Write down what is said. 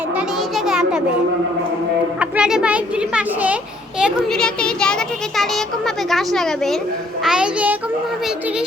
তাহলে এই জায়গায় আটাবেন। আপনাদের বাড়ির যদি পাশে এরকম যদি একটা জায়গা থাকে, তাহলে এরকমভাবে গাছ লাগাবেন। আর এই যে এরকমভাবে যদি।